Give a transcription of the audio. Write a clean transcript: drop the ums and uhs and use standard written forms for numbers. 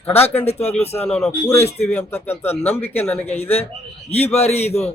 ಕಡಾಖಂಡಿತವಾಗ್ಲೂ ಸಹ ನಾವು ಪೂರೈಸ್ತೀವಿ ಅಂತಕ್ಕಂಥ ನಂಬಿಕೆ ನನಗೆ ಇದೆ. ಈ ಬಾರಿ ಇದು.